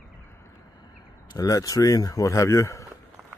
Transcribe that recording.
A latrine, what have you.